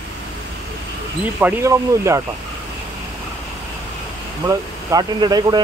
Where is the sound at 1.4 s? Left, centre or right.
Centre.